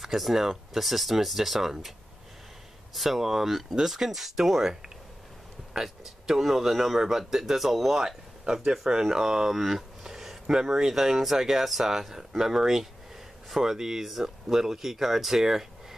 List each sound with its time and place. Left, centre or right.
0.0 s speech: centre
2.9 s speech: centre
5.8 s speech: centre
8.8 s speech: centre
9.5 s a sound: centre
10.4 s speech: centre